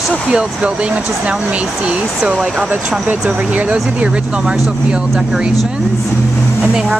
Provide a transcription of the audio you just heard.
Marshall Field's building, which is now Macy's. So like all the trumpets over here, those are the original Marshall Field decorations. And they have